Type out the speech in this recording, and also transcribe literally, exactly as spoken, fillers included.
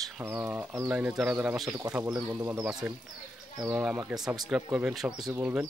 অনলাইনে যারা যারা আমার সাথে কথা বলেন, বন্ধুবান্ধব আছেন এবং আমাকে সাবস্ক্রাইব করবেন, সব কিছু বলবেন।